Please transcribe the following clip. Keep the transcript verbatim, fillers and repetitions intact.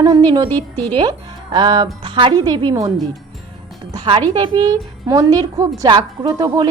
নন্দী নদীর তীরে ধারী দেবী মন্দির। ধারী দেবী মন্দির খুব জাগ্রত বলে।